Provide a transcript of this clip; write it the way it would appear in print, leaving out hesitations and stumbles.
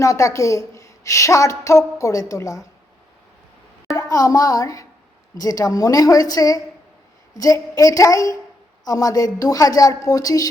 সার্থক করে তোলা। আমার যেটা মনে হয়েছে যে এটাই আমাদের 2025।